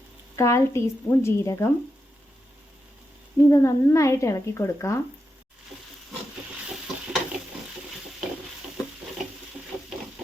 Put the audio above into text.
1/4 teaspoon ജീരകം. ഇത് നന്നായിട്ട് ഇളക്കി കൊടുക്കാം.